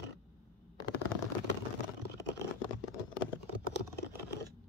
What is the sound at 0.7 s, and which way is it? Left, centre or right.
Shuffling cards, left.